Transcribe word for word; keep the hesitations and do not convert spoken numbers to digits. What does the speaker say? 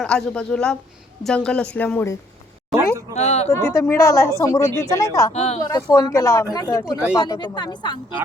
आजूबाजूला जंगल असल्यामुळे. तर तिथं मिळाला समृद्धीचं नाही का, तर फोन केला आम्ही, तर ठीक आहे, पाठवतो म्हणून.